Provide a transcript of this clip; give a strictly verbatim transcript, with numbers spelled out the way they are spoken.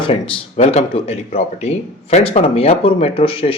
Friends, welcome to Eli Property. Friends, మన Miyapur metro station.